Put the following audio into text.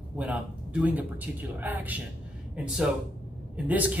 when I'm doing a particular action. And so in this case,